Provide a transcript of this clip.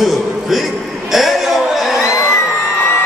3, AOA!